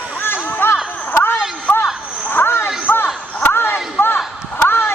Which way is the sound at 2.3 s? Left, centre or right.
Left.